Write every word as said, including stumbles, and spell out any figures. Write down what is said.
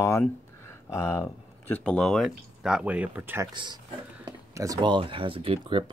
On uh, just below it. That way it protects as well. It has a good grip.